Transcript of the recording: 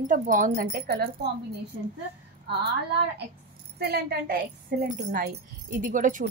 ఎంత బాగుందంటే colour combinations all are excellent అంటే ఎక్సలెంట్ ఉన్నాయి. ఇది కూడా.